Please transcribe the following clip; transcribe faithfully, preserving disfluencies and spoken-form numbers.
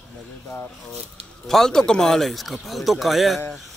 मज़ेदार और फल तो कमाल है इसका, फल तो खाया है।